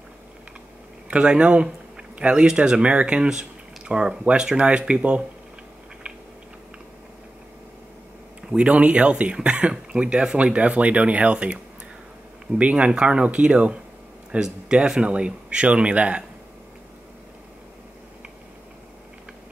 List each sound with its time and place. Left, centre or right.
1.1 s speech: centre
8.4 s speech: centre